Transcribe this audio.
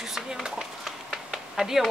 So yɛnkɔ. Adeɛ.